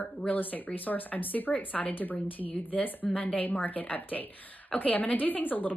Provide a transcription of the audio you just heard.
Real Estate Resource. I'm super excited to bring to you this Monday market update. Okay, I'm going to do things a little